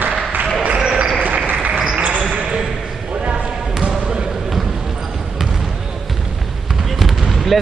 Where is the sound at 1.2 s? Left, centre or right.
Right.